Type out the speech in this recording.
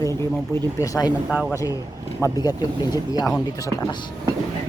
Hindi mo pwedeng pirsahin ng tao kasi mabigat yung clean sheet, iahon dito sa taas.